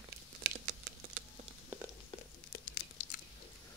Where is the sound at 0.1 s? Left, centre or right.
Right.